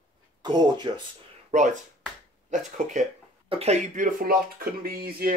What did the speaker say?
Gorgeous. Right, let's cook it. Okay, you beautiful lot, couldn't be easier.